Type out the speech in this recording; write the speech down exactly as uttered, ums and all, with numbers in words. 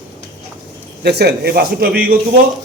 দেখছেন, এই বাছুরটা বিক্রি করে দেবো।